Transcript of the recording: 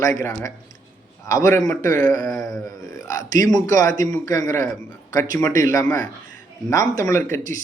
கலாய்க்கிறாங்க. அவரை மட்டும் திமுக அதிமுகங்கிற கட்சி மட்டும் இல்லாமல் நாம் தமிழர் கட்சி.